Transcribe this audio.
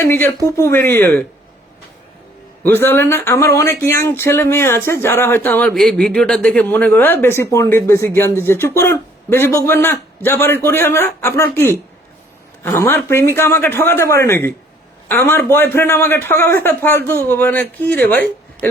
নিজের পুপু বেরিয়ে যাবে, বুঝতে পারলেন না? আমার অনেক ইয়াং ছেলে মেয়ে আছে যারা হয়তো আমার এই ভিডিওটা দেখে মনে করবে বেশি পণ্ডিত, বেশি জ্ঞান দিচ্ছে। চুপ করুন, বেশি বকবেন না, যা পারি করি আমরা। আপনার কি? আমার প্রেমিকা আমাকে ঠকাতে পারে নাকি? আমার বয়ফ্রেন্ড আমাকে ঠকাবে? ফালতু, মানে কি রে ভাই।